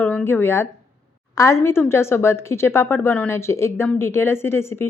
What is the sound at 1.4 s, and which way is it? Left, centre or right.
Speech, left.